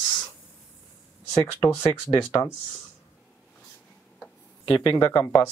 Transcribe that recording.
6 to 6 distance, keeping the compass.